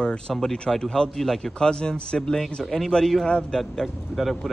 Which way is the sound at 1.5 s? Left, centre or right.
Centre.